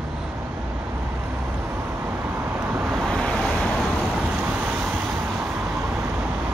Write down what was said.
(no speech)